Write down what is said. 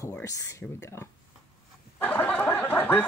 Horse. Here we go. This